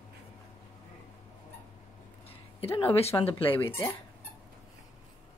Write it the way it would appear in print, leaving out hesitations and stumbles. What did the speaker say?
You don't know which one to play with, yeah?